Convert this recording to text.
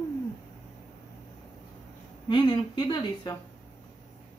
Menino, que delícia.